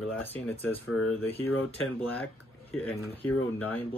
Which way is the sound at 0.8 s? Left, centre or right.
Left.